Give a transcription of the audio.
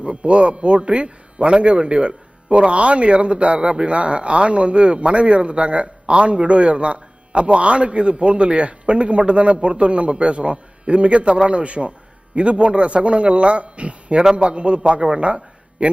போற்றி வணங்க வேண்டியவள். இப்போ ஒரு ஆண் இறந்துட்டாரு அப்படின்னா, ஆண் வந்து மனைவி இறந்துட்டாங்க, ஆண் விடோயர் தான். அப்போ ஆணுக்கு இது பொருந்தலையே, பெண்ணுக்கு மட்டும்தானே பொருத்தம்னு நம்ம பேசுகிறோம். இது மிக தவறான விஷயம். இது போன்ற சகுனங்கள்லாம் இடம் பார்க்கும்போது பார்க்க வேண்டாம்.